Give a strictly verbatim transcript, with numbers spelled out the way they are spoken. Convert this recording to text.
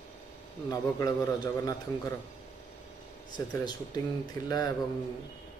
ନବକଳେବର ଜଗନ୍ନାଥଙ୍କର ସେଥିରେ ସୁଟିଂ ଥିଲା ଏବଂ।